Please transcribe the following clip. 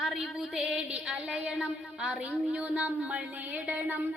അറിവു തേടി അലയണം, അറിഞ്ഞു നമ്മൾ നേടണം.